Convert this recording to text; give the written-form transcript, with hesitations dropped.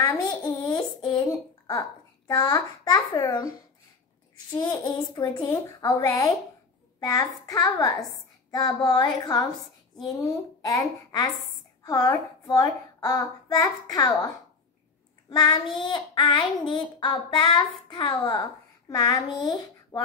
Mommy is in the bathroom. She is putting away bath towels. The boy comes in and asks her for a bath towel. Mommy, I need a bath towel. Mommy.